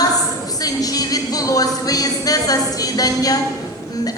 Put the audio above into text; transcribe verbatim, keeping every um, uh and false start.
Нас в Сенчі відбулось виїзне засідання.